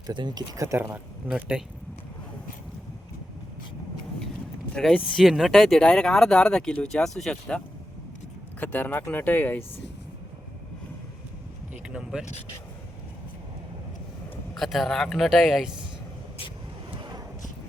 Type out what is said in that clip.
तर तुम्ही किती खतरनाक नट आहे. तर गाईस, हे नट आहे ते डायरेक्ट अर्धा अर्धा किलोचे असू शकता. खतरनाक नट आहे गाईस, एक नंबर खतरनाक नट आहे गाईस.